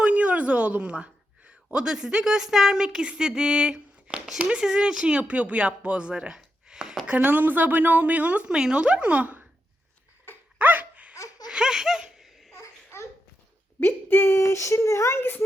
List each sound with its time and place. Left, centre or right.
0.0 s a woman's voice: centre
7.1 s speech: right
10.6 s dog: right
11.4 s laughter: centre
12.5 s babbling: left
13.7 s speech: left
14.4 s speech: left